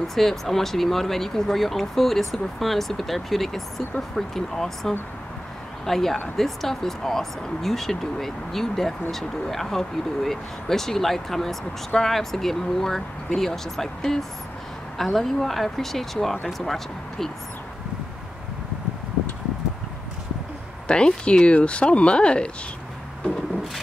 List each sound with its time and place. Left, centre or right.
0.1 s speech: centre
20.8 s speech: centre